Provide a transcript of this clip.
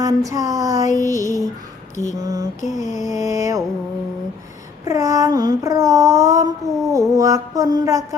นชัย กิ่งแก้ว พรั่งพร้อมพวกพลก